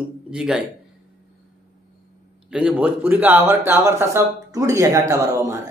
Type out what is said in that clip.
जी गए, लेकिन जो भोजपुरी का our tower था सब टूट गया क्या टावर वो महाराज।